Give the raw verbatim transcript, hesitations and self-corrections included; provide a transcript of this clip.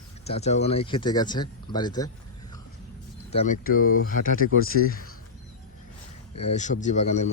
চাচাও মনে হয় খেতে গেছে বাড়িতে। তো আমি একটু হাঁটাহাঁটি করছি সবজি বাগানের।